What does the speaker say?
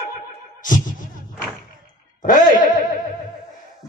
రేయ్!